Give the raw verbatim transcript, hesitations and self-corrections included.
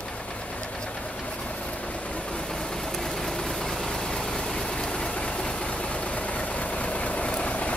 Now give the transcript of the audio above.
(no speech)